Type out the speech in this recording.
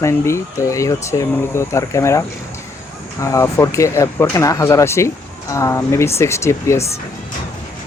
9B। তো এই হচ্ছে মূলত তার camera, 4K, 4K না, 1080, maybe 60 FPS।